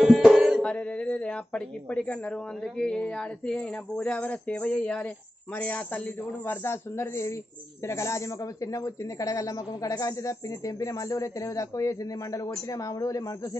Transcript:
అరే అప్పటికిప్పటికన్నారు. అందుకే ఏ ఆడస్త్రీ అయినా భూదేవర సేవ చేయాలి. మరి ఆ తల్లి చూడు వరదా సుందరదేవి చిలకలాది ముఖం చిన్న వచ్చింది, కడగల్ల ముఖం కడకాంతి తప్పింది, తెంపిన మల్లులే తెలివి తక్కువ చేసింది, మండలు కొట్టిన మామిడులే మనసు.